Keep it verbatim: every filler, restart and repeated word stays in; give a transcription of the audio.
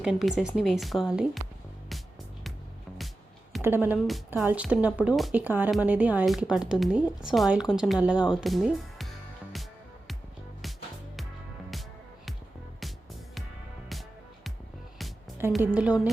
Chicken పీసెస్ని వేసుకోవాలి. ఇక్కడ మనం కాల్చుతున్నప్పుడు ఈ కారం అనేది ఆయిల్కి పడుతుంది. సో ఆయిల్ కొంచెం నల్లగా అవుతుంది. అండ్ ఇందులోనే.